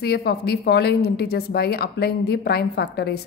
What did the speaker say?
HCF of the following integers by applying the prime factorization.